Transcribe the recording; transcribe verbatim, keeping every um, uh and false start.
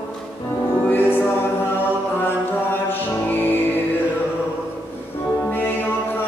Who is our help and our shield. May your